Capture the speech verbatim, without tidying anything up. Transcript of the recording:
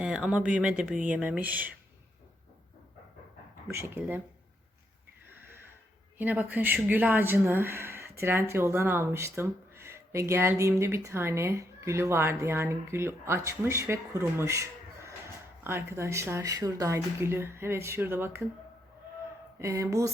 Ee, ama büyüme de büyüyememiş. Bu şekilde. Yine bakın şu gül ağacını Trendyol'dan almıştım. Ve geldiğimde bir tane gülü vardı. Yani gül açmış ve kurumuş. Arkadaşlar şuradaydı gülü. Evet, şurada bakın. Ee, bu